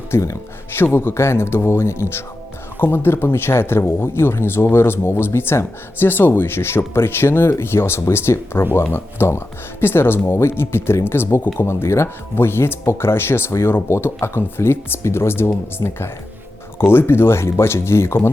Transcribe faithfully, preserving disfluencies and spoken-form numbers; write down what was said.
Що викликає невдоволення інших. Командир помічає тривогу і організовує розмову з бійцем, з'ясовуючи, що причиною є особисті проблеми вдома. Після розмови і підтримки з боку командира боєць покращує свою роботу, а конфлікт з підрозділом зникає. Коли підлеглі бачать дії командира,